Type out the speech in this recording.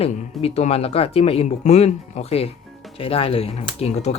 1บิดตัวมันแล้วก็จิ้มไปอื่นบวก10,000โอเค ใช้ได้เลยนะเก่งกว่าตัว